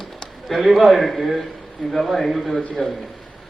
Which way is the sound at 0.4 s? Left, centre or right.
Centre.